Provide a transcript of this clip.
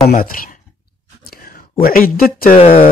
وعدة.